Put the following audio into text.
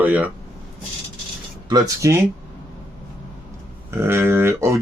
Plecki.